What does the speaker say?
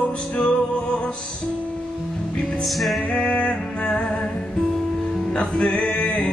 Doors, we pretend that nothing.